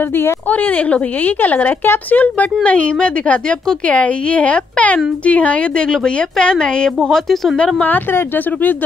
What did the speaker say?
दी है। और ये देख लो भैया, ये क्या लग रहा है, कैप्सूल, बट नहीं, मैं दिखाती हूँ आपको क्या है। ये है पेन। जी हाँ, ये देख लो भैया, पेन है ये, बहुत ही सुंदर, मात्र है 10 रुपीज।